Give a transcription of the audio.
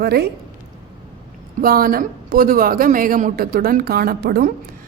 வரை வானம் பொதுவாக மேகமூட்டத்துடன் காணப்படும்.